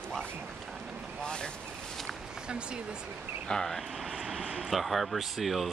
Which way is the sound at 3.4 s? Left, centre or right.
Centre.